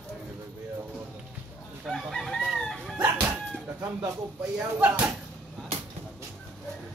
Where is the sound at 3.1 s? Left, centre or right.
Right.